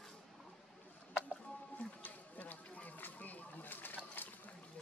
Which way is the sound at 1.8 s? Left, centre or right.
Left.